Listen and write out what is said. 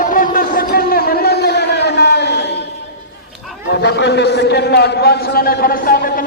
11 సెకండ్లు ముందంజలోనే ఉన్నాయి. 11 సెకండ్ల అడ్వాన్స్ లోనే కొనసాగుతున్న.